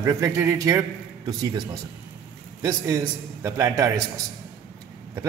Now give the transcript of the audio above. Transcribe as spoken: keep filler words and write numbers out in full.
Reflected it here to see this muscle. This is the plantaris muscle. The